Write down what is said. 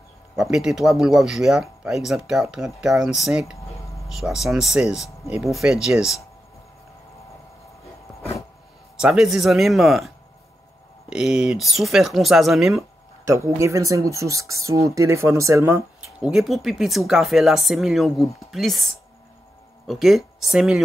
W ap mete 3 boul w ap jwe a, pa egzanp, 30, 45, 76. Epi w fè dyèz. Sa vle di zanmi m, e si w fè konsa zanmi m, tankou ou gen 25 goud sou telefòn ou sèlman, ou gen pou pi piti ou ka fè la 5 milyon goud plis. Ok, 5 milyon.